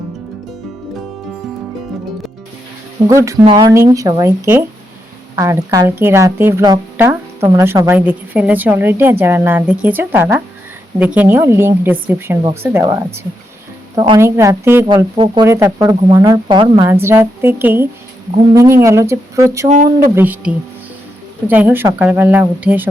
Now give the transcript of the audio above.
Good morning সবাইকে। আর কালকে রাতে ভ্লগটা তোমরা সবাই দেখে ফেলেছো অলরেডি, আর যারা না দেখিয়েছো তারা দেখে নিও, লিঙ্ক ডিসক্রিপশন বক্সে দেওয়া আছে। তো অনেক রাতে গল্প করে তারপর ঘুমানোর পর মাঝরাত থেকেই ঘুম ভেঙে গেল যে প্রচণ্ড বৃষ্টি। তো যাই হোক, সকালবেলা উঠে।